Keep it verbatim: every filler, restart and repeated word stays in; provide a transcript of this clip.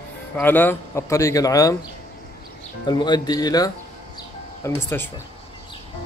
على الطريق العام المؤدي إلى المستشفى.